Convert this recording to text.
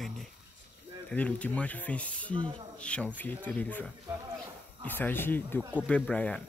Dernier, c'est-à-dire le dimanche 26 janvier 2020. Il s'agit de Kobe Bryant.